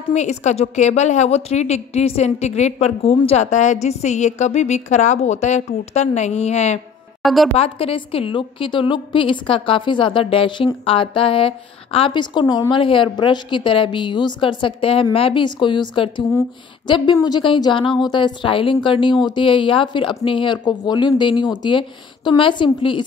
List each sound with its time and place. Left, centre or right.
0.1 s a woman's voice: left